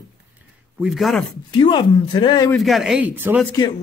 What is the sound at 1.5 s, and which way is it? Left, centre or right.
Speech, left.